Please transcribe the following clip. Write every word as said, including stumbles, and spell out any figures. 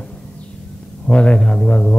ဟောတဲ့အခါသူကသဘေ